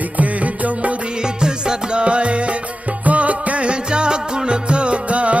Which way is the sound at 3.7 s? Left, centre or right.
Right.